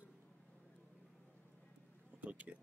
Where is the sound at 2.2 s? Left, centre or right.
Right.